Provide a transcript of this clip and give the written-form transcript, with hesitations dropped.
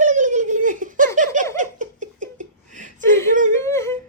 ചിരിക്കണ.